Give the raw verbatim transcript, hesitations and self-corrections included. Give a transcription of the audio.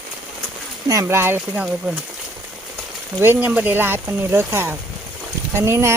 น้ำลายแล้วพี่น้องเอ้ยเพิ่น เว้นยังบ่ได้ลายปานนี้เลยค่ะ อันนี้นะ